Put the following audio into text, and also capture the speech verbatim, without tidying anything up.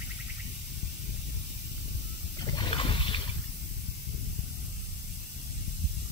(no speech)